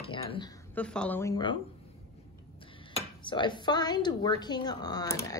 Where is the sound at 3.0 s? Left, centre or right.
Centre.